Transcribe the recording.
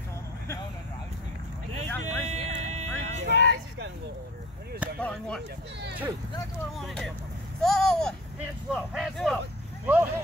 No. I was just Yeah, he's gotten a little older. When he was younger, 1, 2. That's what I want to do. Slow. Hands low, hands low. Low.